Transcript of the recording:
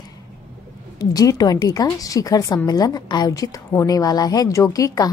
G20 का शिखर सम्मेलन आयोजित होने वाला है, जो कि कहाँ?